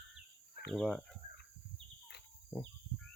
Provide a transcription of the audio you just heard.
คือว่า